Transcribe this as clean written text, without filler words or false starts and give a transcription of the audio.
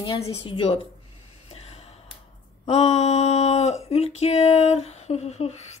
Меня здесь идет. Ülker,